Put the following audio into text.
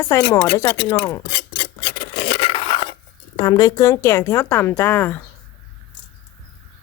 ใส่หม้อเด้อจ้าพี่น้อง ตามด้วยเครื่องแกงที่เราตำจ้า